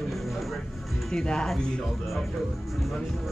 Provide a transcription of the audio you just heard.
Do that. We need all the.